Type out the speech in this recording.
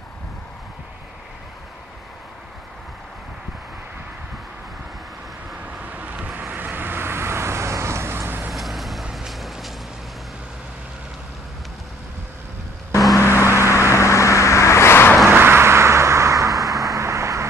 (no speech)